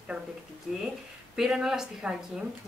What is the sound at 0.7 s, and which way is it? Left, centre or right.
Speech, centre.